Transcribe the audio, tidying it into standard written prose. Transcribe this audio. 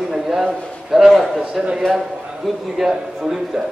Kalana tashanayaan guddiga fulinta.